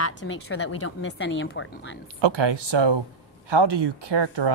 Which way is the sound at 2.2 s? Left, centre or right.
Right.